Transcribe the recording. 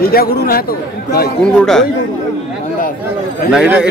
এইটা গরু না তো। কোন গরুটা? না, এটা।